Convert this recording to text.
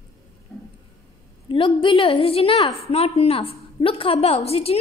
Look below, is it enough? Not enough. Look above, is it